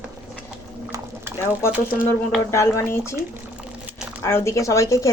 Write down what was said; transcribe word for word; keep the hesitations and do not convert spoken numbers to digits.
দেখো কত সুন্দর মুড়োর ডাল বানিয়েছি। আর ওদিকে সবাইকে।